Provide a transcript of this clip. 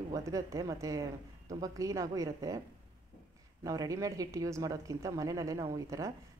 ಒದಗತ್ತೆ ಮತ್ತು ತುಂಬ ಕ್ಲೀನಾಗೂ ಇರುತ್ತೆ. ನಾವು ರೆಡಿಮೇಡ್ ಹಿಟ್ಟು ಯೂಸ್ ಮಾಡೋದಕ್ಕಿಂತ ಮನೆಯಲ್ಲೇ ನಾವು ಈ ಥರ.